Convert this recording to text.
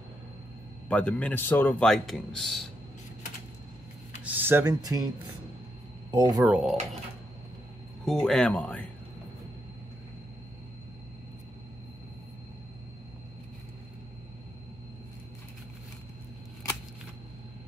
By the Minnesota Vikings, 17th overall. Who am I?